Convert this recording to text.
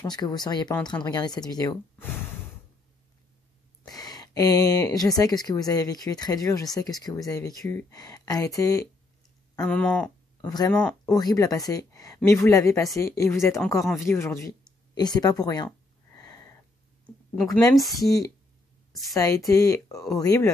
Je pense que vous seriez pas en train de regarder cette vidéo. Et je sais que ce que vous avez vécu est très dur, je sais que ce que vous avez vécu a été un moment vraiment horrible à passer, mais vous l'avez passé et vous êtes encore en vie aujourd'hui. Et c'est pas pour rien. Donc même si ça a été horrible,